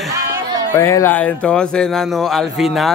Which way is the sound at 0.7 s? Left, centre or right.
Centre.